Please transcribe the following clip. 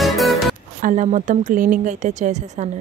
అలా మొత్తం క్లీనింగ్ అయితే చేసేసాను.